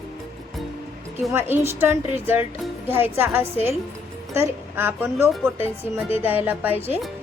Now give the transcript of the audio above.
किंवा instant result घ्यायचा असेल तर आपण लो पोटन्सीमध्ये द्यायला पाहिजे.